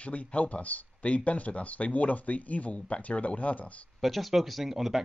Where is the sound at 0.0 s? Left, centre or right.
Left.